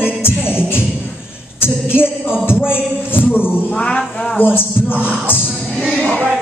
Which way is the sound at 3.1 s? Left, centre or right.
Left.